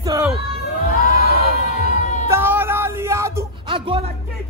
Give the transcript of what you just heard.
Da hora, aliado! Agora quem